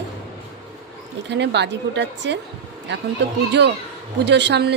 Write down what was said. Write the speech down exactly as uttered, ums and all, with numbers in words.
এখানে বাজি ফোটাচ্ছে। এখন তো পুজো, পুজোর সামনে।